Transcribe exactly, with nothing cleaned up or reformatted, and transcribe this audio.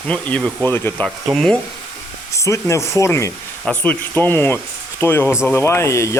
Ну і виходить отак. Тому суть не в формі, а суть в тому, хто його заливає.